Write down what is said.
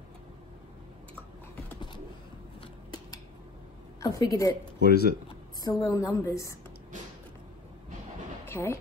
I figured it. What is it? It's the little numbers. Okay.